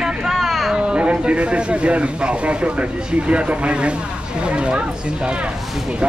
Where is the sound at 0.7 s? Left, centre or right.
Right.